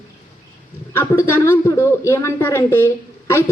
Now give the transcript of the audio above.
అప్పుడు ధనవంతుడు ఏమంటారంటే, అయితే